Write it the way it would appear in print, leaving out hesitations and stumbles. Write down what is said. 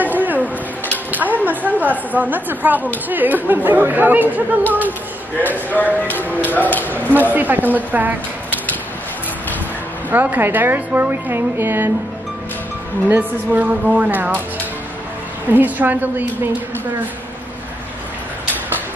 I do. I have my sunglasses on. That's a problem too. We're coming to the light. Yeah, it's dark even when it's out. I'm gonna see if I can look back. Okay, there's where we came in. And this is where we're going out. And he's trying to leave me. I better.